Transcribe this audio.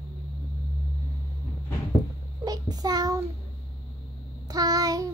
Big sound time.